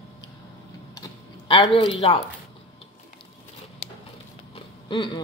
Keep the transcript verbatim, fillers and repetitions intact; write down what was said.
I really don't. Mm-mm.